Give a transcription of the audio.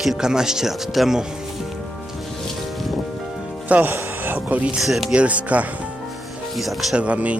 Kilkanaście lat temu to okolicy Bielska i Zakrzewa.